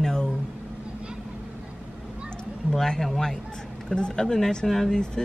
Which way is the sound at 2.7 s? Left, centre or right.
Centre.